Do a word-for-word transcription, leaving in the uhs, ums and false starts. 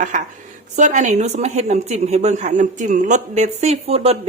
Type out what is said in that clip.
ค่ะ ส่วนอันนี้หนูสมาเฮ็ดน้ำจิ้มให้เบิ่งค่ะน้ำจิ้มรสเด็ดซีฟู้ดรส